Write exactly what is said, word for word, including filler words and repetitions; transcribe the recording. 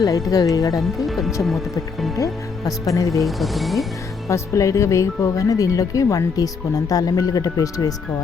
లైట్గా వేగడానికి కొంచెం మూత పెట్టుకుంటే పసుపు అనేది వేగిపోతుంది. పసుపు లైట్గా వేగిపోగానే దీనిలోకి one tea spoon అంత అల్లం వెల్లిగడ్డ పేస్ట్ వేసుకోవాలి.